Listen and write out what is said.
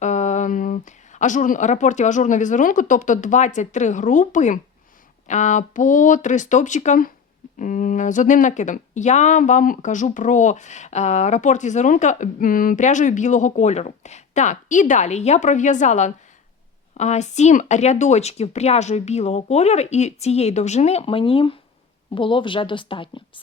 рапортів ажурного візерунку, тобто 23 групи по 3 стовпчика з одним накидом. Я вам кажу про рапорт візерунка пряжею білого кольору. Так, і далі я пров'язала 7 рядочків пряжею білого кольору, і цієї довжини мені було вже достатньо.